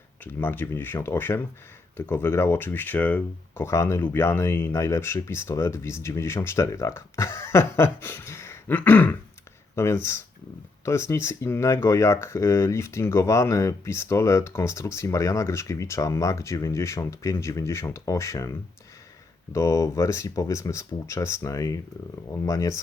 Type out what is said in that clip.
Czyli MAG 98, tylko wygrał oczywiście kochany, lubiany i najlepszy pistolet WIS 94, tak? No więc to jest nic innego jak liftingowany pistolet konstrukcji Mariana Gryszkiewicza MAG 95-98 do wersji, powiedzmy, współczesnej. On ma nieco